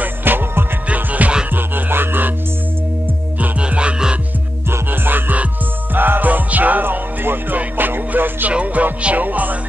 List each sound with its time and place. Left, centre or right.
0.0 s music: right
0.8 s music: right
1.5 s music: right
3.6 s music: right
4.6 s music: right